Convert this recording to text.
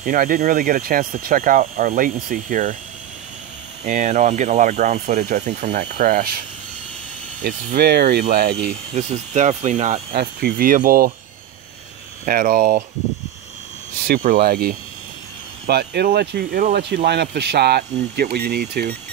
You know, I didn't really get a chance to check out our latency here. And oh, I'm getting a lot of ground footage, I think, from that crash. It's very laggy. This is definitely not FPVable at all. Super laggy. But it'll let you line up the shot and get what you need to.